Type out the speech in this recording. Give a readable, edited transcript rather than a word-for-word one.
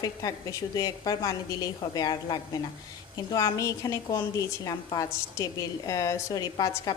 থাকবে, শুধু একবার পানি দিলেই হবে, আর লাগবে না। কিন্তু আমি এখানে কম দিয়েছিলাম, 5 কাপ।